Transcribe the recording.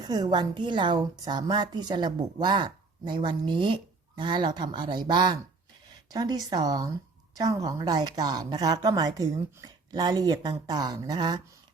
คือวันที่เราสามารถที่จะระบุว่าในวันนี้นะคะเราทำอะไรบ้าง ช่องที่ 2 ช่องของรายการนะคะ ก็หมายถึงรายละเอียดต่างๆนะคะ